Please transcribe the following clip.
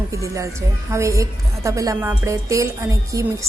મૂકી દીધેલા છે. હવે એક તપેલામાં આપણે તેલ અને ઘી મિક્સ.